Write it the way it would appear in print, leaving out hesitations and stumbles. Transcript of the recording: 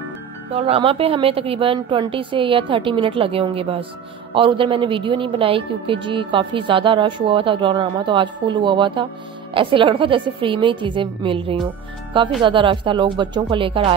Dollarama पे हमें तकरीबन 20 से या 30 मिनट लगे होंगे बस। और उधर मैंने वीडियो नहीं बनाई क्योंकि जी काफ़ी ज़्यादा रश हुआ हुआ था। डॉलरामा तो आज फुल हुआ हुआ था, ऐसे लग रहा था जैसे फ्री में ही चीज़ें मिल रही हों। काफ़ी ज़्यादा रश था, लोग बच्चों को लेकर आए।